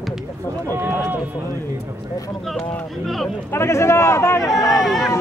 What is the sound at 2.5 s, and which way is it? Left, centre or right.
Speech, centre.